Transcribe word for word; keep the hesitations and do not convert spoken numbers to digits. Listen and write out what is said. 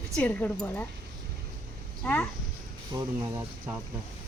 வச்சு எடுக்கணும் போல. ஆ. போடுங்க ஏதாச்சும் சாப்பிட.